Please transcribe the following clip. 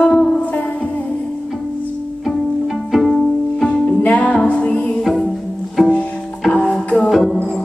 Fast. But now for you, I go.